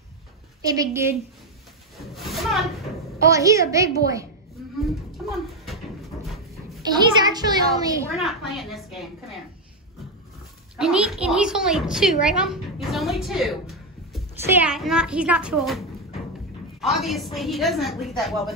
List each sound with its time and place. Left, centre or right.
0.7 s a woman's voice: centre
2.0 s a sound: centre
3.3 s a woman's voice: centre
6.9 s a woman's voice: centre
8.2 s a woman's voice: centre
10.8 s a woman's voice: centre
16.8 s a woman's voice: centre